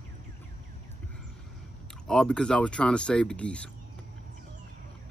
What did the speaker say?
All because I was trying to save the geese.